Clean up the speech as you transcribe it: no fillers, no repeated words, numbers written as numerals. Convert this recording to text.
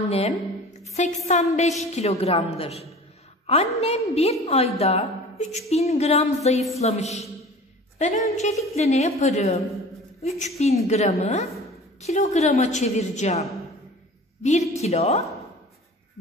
Annem 85 kilogramdır. Annem bir ayda 3000 gram zayıflamış. Ben öncelikle ne yaparım? 3000 gramı kilograma çevireceğim. 1 kilo.